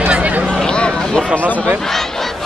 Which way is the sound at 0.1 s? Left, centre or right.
Right.